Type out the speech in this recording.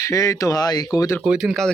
এই তো ভাই, কবিতার কইতিন।